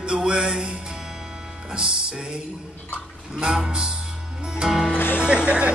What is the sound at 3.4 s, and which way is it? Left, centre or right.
Music, right.